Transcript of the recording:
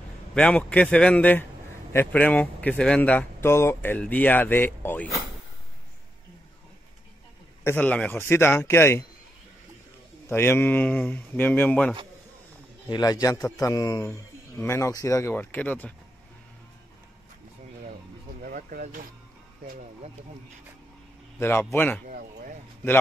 Veamos qué se vende. Esperemos que se venda todo el día de hoy. Esa es la mejorcita, ¿eh? ¿Qué hay? Está bien, bien, bien buena. Y las llantas están menos oxidadas que cualquier otra. Y son de la marca las llantas. O sea, las llantas son de las buenas. De las buenas. De las